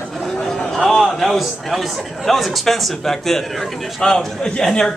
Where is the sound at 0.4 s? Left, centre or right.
Centre.